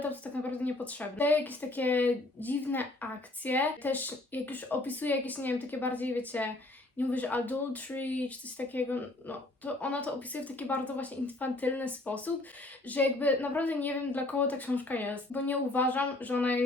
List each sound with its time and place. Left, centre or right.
0.6 s speech: left